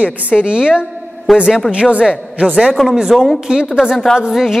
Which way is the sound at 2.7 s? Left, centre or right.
Centre.